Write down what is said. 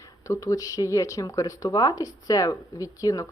То тут ще є чим користуватись. Це відтінок.